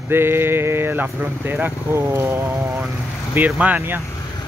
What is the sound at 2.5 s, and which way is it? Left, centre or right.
Speech, centre.